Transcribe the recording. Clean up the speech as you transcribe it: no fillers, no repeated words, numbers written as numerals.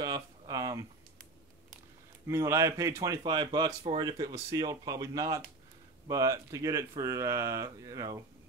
Stuff. I mean, would I have paid 25 bucks for it if it was sealed? Probably not. But to get it for, you know,